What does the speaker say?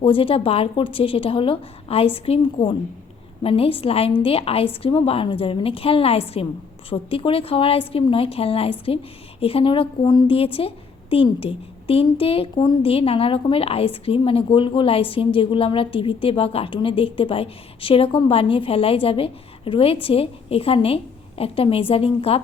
ও যেটা বার করছে সেটা হলো আইসক্রিম কোন, মানে স্লাইম দিয়ে আইসক্রিমও বানানো যাবে, মানে খেলনা আইসক্রিম, সত্যি করে খাওয়ার আইসক্রিম নয়, খেলনা আইসক্রিম। এখানে ওরা কোন দিয়েছে তিনটে, তিনটে কোন দিয়ে নানা রকমের আইসক্রিম, মানে গোল গোল আইসক্রিম যেগুলো আমরা টিভিতে বা কার্টুনে দেখতে পাই সেরকম বানিয়ে ফেলাই যাবে। রয়েছে এখানে একটা মেজারিং কাপ।